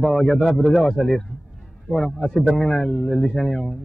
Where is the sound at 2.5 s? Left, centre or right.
Centre.